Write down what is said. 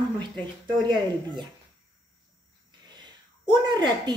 Nuestra historia del día. Una ratita.